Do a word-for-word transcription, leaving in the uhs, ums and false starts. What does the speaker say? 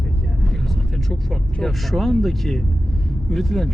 Yani. Ya zaten çok farklı. Ya şu Çok farklı. andaki üretilen.